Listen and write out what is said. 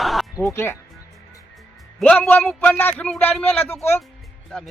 કોકે બોમ બોમ ઉપર નાખીને ઉડાડી મેલા તો કોક. તમે.